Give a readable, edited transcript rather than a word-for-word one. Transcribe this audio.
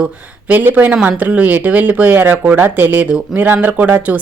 వెళ్ళిపోయిన మంత్రులు ఎటు వెళ్ళిపోయారో కూడా తెలియదు. మీరందరూ కూడా.